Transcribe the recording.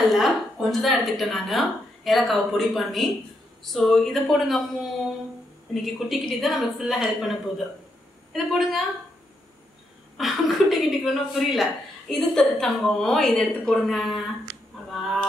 இல்லை, கொஞ்சம் தான் எடுத்துக்கிட்டேன் நான் ஏலக்காவை பொடி பண்ணி. ஸோ இதை போடுங்க அம்மு. இன்னைக்கு குட்டி கிட்டி தான் நம்மளுக்கு ஃபுல்லாக ஹெல்ப் பண்ண போகுது. இதை போடுங்க. குட்டி கிட்டிக்கு ஒன்றும் புரியல. இது தங்கம், இதை எடுத்து போடுங்க.